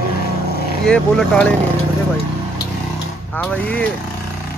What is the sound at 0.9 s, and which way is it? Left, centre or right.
Speech, centre.